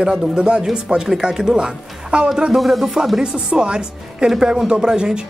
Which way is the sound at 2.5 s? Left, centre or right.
Centre.